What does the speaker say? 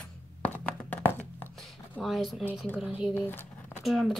Why isn't anything good on TV?